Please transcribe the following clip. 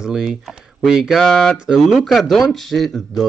We got Luka Doncic.